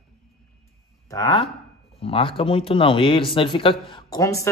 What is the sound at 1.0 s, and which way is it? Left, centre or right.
Speech, centre.